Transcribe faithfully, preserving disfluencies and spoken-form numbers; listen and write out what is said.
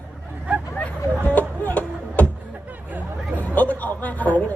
เออมันออกง่ายขนาดนี้เลย